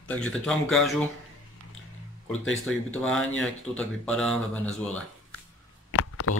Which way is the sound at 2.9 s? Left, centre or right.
Centre.